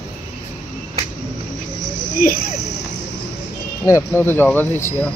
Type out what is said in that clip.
नहीं, अपने को तो जॉगर ही चाहिए ना।